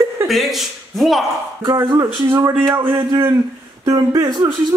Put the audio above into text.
Bitch, what? Guys, look, she's already out here doing bits. Look, she's